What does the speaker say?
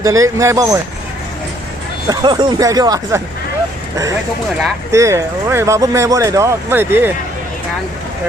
จะเละเมื่อยบ่มื้อ เมื่อยก็ว่าซั่น ไม่ทุกมื้อละ ติโอ้ยว่าบ่เมื่อยบ่ได้ดอกบ่ได้ติ งาน เอ